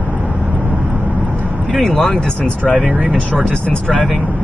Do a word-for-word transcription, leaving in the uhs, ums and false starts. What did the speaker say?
If you do any long distance driving or even short distance driving,